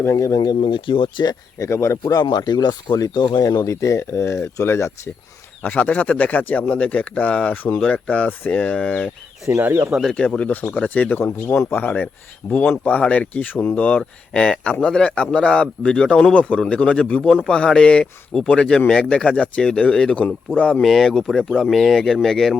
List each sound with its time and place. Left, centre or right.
0.0 s speech: left
0.6 s speech: left
1.5 s speech: left
2.2 s speech: left
5.6 s speech: centre
9.6 s speech: right
10.1 s speech: centre